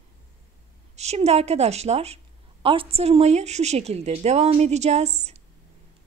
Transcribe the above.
Şimdi arkadaşlar arttırmayı şu şekilde devam edeceğiz.